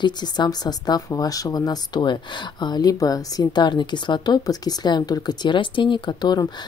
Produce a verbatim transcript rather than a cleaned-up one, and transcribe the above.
Сам состав вашего настоя. Либо с янтарной кислотой подкисляем только те растения, которым